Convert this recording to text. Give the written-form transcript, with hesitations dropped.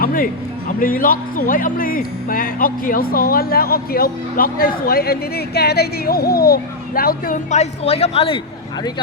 อมรีอมรีล็อกสวยอมรีแม่ออกเขียวซ้อนแล้วออกเขียวล็อกได้สวยเอ็นดีดีแก้ได้ดีโอ้โหแล้วดึงไปสวยครับอาลีอาลี